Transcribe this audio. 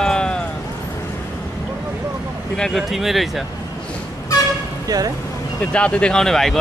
तिनीहरूको टिमै रहेछ। के अरे? त्यो जादु देखाउने भाइ।